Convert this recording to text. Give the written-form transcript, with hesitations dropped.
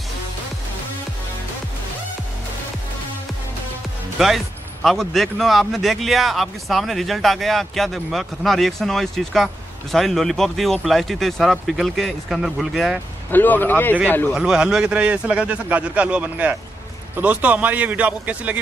Guys आपको देखना, आपने देख लिया, आपके सामने रिजल्ट आ गया। क्या खतरनाक रिएक्शन हुआ इस चीज़ का। जो सारी लॉलीपॉप थी वो प्लास्टिक थी, सारा पिघल के इसके अंदर घुल गया है। हलवा बन गया, आप देखिए, हलवे की तरह ऐसा लग रहा है जैसे गाजर का हलवा बन गया है। तो दोस्तों हमारी ये वीडियो आपको कैसी लगी?